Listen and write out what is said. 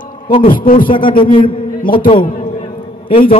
এবং স্পোর্টস একাডেমির মতো এই।